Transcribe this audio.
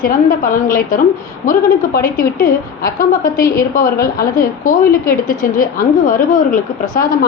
சிறந்த பலன்களை தரும். முருகனுக்கு படைத்துவிட்டு அக்கம் பக்கத்தில் இருப்பவர்கள் அல்லது கோவிலுக்கு எடுத்து சென்று அங்கு வருபவர்களுக்கு பிரசாதமாக.